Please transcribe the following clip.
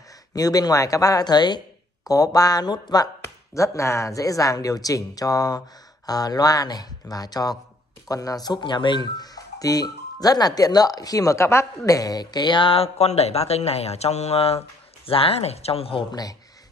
Như bên ngoài các bác đã thấy có 3 nút vặn rất là dễ dàng điều chỉnh cho loa này và cho con súp nhà mình. Thì rất là tiện lợi khi mà các bác để cái con đẩy ba kênh này ở trong giá này, trong hộp này.